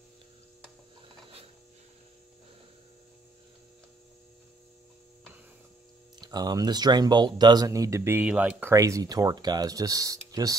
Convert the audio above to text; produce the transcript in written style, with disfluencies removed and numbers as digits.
This drain bolt doesn't need to be like crazy torqued, guys. Just